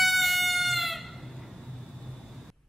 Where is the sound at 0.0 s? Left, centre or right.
Centre.